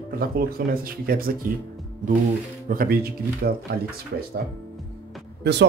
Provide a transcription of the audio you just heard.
Pra estar colocando essas keycaps aqui do que eu acabei de adquirir pela AliExpress, tá? Pessoal,